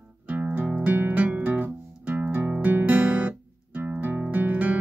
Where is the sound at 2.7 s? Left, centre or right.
Right.